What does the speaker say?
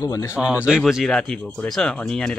2 बजी राति भएको रहेछ। अनि यहाँनिर।